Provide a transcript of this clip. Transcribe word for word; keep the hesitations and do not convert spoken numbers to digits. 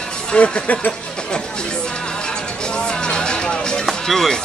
Chewy.